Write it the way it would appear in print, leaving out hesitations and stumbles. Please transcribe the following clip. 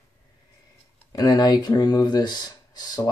And then now you can remove this slide.